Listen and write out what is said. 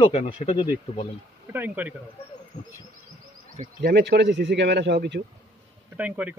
কেন সেটা যদি একটু বলেন। এটা ইনকোয়ারি করা হবে। আচ্ছা। ড্যামেজ করেছে সিসি ক্যামেরা সহ কিছু? এটা ইনকোয়ারি।